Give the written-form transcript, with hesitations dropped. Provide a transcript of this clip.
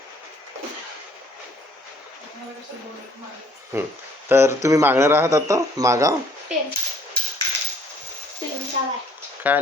तर तुम्ही मागणार आहात आता, मागा. पेन. पेन. काय?